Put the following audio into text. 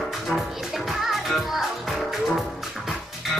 It's been far too long.